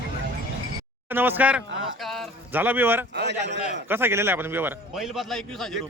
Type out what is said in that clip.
नमस्कार. नमस्कार. झाला व्यवहार? कसा गेलेला आहे आपण व्यवहार? बैल बदला 21,000.